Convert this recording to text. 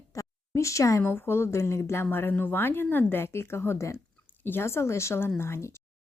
Та поміщаємо в холодильник для маринування на декілька годин. Я залишила на ніч.